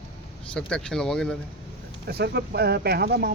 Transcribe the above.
سخت ایکشن لواں گے ایہناں دے۔ سر، کوئی پیسیاں دا معاملہ؟